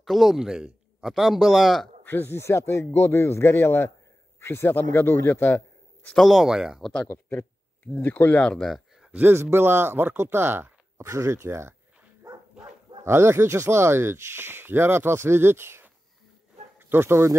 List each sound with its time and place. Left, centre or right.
0.0 s a man's voice: centre
2.0 s a man's voice: left
6.1 s speech: centre
7.2 s a sound: left
8.0 s a man's voice: left
8.4 s speech: centre
8.6 s a sound: centre
9.3 s speech: right
11.0 s speech: right
13.0 s speech: right